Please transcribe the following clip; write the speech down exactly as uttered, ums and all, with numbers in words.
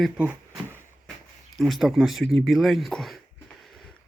Випав. Ось так у нас сьогодні біленько.